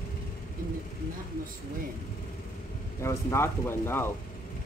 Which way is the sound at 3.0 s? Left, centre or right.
Centre.